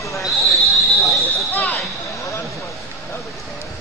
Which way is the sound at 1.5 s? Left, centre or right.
Left.